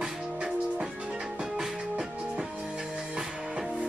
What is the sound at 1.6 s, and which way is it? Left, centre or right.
Music, centre.